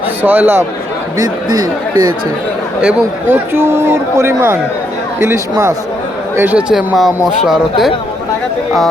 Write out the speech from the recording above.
সয়লাব বৃদ্ধি পেয়েছে এবং প্রচুর পরিমাণ ইলিশ মাছ এসেছে মা মৎস্য আড়তে।